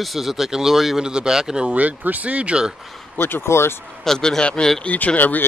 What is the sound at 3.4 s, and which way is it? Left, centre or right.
Speech, left.